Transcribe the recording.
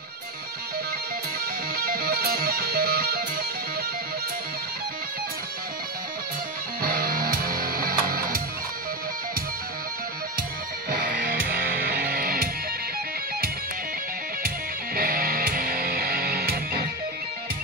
(no speech)